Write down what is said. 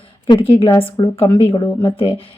ಕಿಟಕಿ ಗ್ಲಾಸ್ಗಳು, ಕಂಬಿಗಳು ಮತ್ತು.